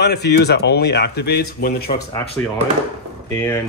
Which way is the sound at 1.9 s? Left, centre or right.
Centre.